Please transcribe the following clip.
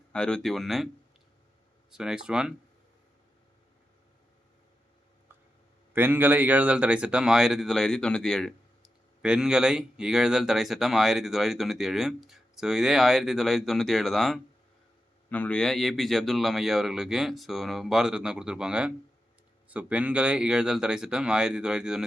61. So next one, பெண்களை இகழ்தல் தடை சட்டம் 1997. பெண்களை இகழ்தல் தடை சட்டம் 1997. ஸோ இதே 1997 தான் நம்மளுடைய ஏபிஜே அப்துல் கலாம் ஐயா அவர்களுக்கு ஸோ பாரத ரத்னா கொடுத்துருப்பாங்க. ஸோ பெண்களை இகழ்தல் தடை சட்டம் 1997.